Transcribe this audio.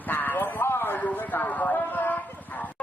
หลวงพ่ออยู่ใกล้ๆผม